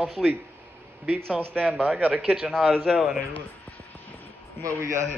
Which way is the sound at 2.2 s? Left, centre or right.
Right.